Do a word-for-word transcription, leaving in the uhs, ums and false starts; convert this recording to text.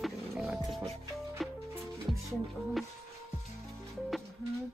I don't really want to put lotion on. Mm-hmm.